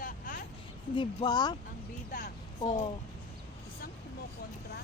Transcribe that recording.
At Di ba? Ang bida. So, Oh. isang kumukontra.